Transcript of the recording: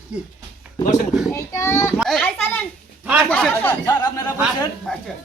বসেন। এইটা I silent. Sir, আপনারা বসেন।